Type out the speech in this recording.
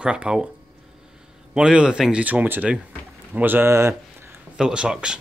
Crap out. One of the other things he told me to do was filter socks.